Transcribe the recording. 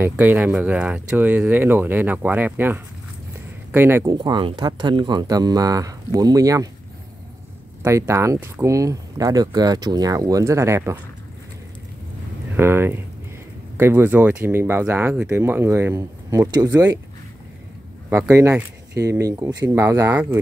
Cây này mà chơi dễ nổi lên là quá đẹp nhá. Cây này cũng khoảng thắt thân khoảng tầm 45. Tay tán thì cũng đã được chủ nhà uốn rất là đẹp rồi. Đấy. Cây vừa rồi thì mình báo giá gửi tới mọi người 1,5 triệu. Và cây này thì mình cũng xin báo giá gửi.